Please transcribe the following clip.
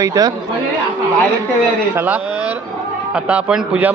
इथं. चला, आता आपण पूजा.